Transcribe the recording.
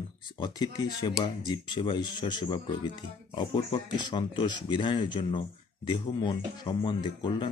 অতিথি সেবা, জীবসেবা, ঈশ্বর সেবা প্রভৃতি। অপরপক্ষে সন্তোষ বিধানের জন্য দেহ মন সম্বন্ধে কল্যাণ।